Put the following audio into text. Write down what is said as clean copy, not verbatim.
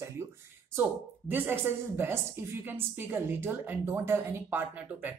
Tell you. So this exercise is best if you can speak a little and don't have any partner to practice.